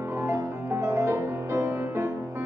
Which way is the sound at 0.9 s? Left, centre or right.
Right.